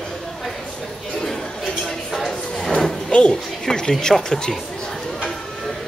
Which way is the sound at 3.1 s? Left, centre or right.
Left.